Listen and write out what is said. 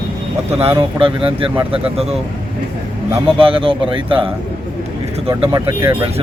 ಮತ್ತು ನಾನು ಕೂಡ ವಿನಂತಿಯನ್ನು ಮಾಡ್ತಕ್ಕಂಥದ್ದು, ನಮ್ಮ ಭಾಗದ ಒಬ್ಬ ರೈತ ಇಷ್ಟು ದೊಡ್ಡ ಮಟ್ಟಕ್ಕೆ ಬೆಳೆಸಿ.